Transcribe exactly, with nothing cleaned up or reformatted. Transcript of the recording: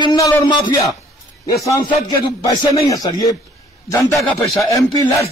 Criminal और mafia, ये सांसद के जो पैसे नहीं है सर, ये जनता का पैसा, एमपी लैड्स।